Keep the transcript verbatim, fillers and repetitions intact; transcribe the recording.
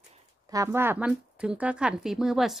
ถามว่ามันถึงกับขั้นฝีมือว่า